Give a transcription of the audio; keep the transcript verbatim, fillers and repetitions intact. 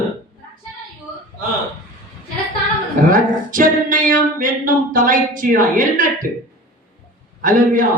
రక్షణయు శిరస్త్రాణమును. ரட்சணியம் என்னும் தலைச்சீரா, ஹெல்மெட். அல்லேலூயா.